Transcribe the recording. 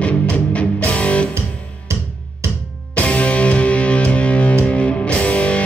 (no speech)